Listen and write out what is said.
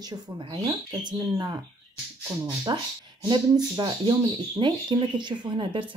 شوفوا معايا، كنتمنى يكون واضح. هنا بالنسبة يوم الاثنين كما كتشوفوا هنا درت.